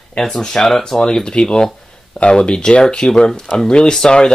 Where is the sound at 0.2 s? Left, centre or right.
Centre.